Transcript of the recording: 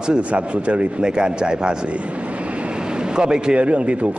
ซื่อสัตย์สุจริตในการจ่ายภาษี ก็ไปเคลียร์เรื่องที่ถูก